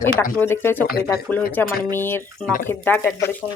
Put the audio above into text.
ওই দাগগুলো দেখতে পাচ্ছ, ওই দাগগুলো হচ্ছে আমার মেয়ের নখের দাগ, একবারে।